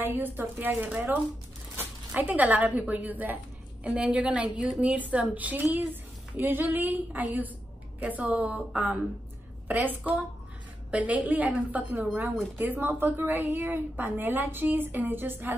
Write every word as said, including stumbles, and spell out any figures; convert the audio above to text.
I use tortilla Guerrero. I think a lot of people use that. And then you're gonna use, need some cheese. Usually I use queso um, fresco, but lately I've been fucking around with this motherfucker right here, panela cheese, and it just has